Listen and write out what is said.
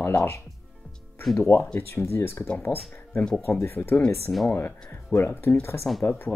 Large, plus droit, et tu me dis ce que t'en penses, même pour prendre des photos, mais sinon, voilà, tenue très sympa pour